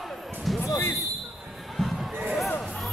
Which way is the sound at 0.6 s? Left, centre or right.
Left.